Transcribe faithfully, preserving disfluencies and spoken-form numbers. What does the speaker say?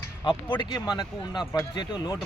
అప్పటికి మనకు ఉన్న బడ్జెట్ లోటు.